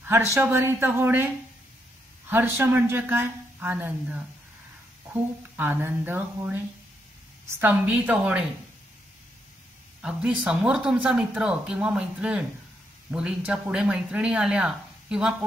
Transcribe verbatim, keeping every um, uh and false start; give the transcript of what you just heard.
हर्षभरित होणे. हर्ष म्हणजे काय? आनंद, खूप आनंद होणे. स्तंभित होणे, अगदी समोर तुमचा मित्र किंवा मैत्रीण, मुलींच्या पुढे मैत्रिणी आल्या किंवा.